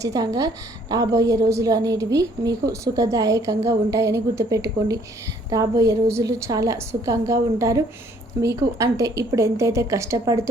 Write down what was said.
ఖచ్చితంగా రాబోయే రోజులు అనేటివి మీకు సుఖదాయకంగా ఉంటాయని గుర్తుపెట్టుకోండి. రాబోయే రోజులు చాలా సుఖంగా ఉంటారు. మీకు అంటే ఇప్పుడు ఎంతైతే కష్టపడుతూ.